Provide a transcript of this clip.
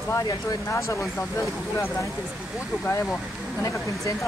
Stvari, a to je nažalost da od velikog broja braniteljskih udruga, evo, na nekakvim centralnim